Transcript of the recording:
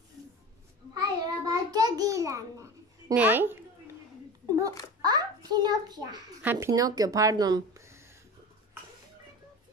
Hayır, abartı değil anne. Ne? Bu o Pinokyo. Ha, Pinokyo, pardon.